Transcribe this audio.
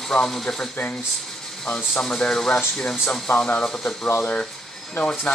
From different things. Some are there to rescue them. Some found out about their brother. No, it's not.